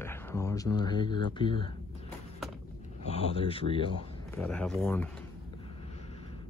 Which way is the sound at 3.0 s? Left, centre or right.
Centre.